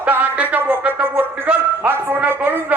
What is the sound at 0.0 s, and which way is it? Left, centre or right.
Speech, right.